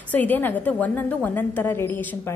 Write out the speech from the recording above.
So ಇದೇನಾಗುತ್ತೆ, ಒಂದೊಂದು ಒಂದೊಂದು ಥರ ರೇಡಿಯೇಷನ್.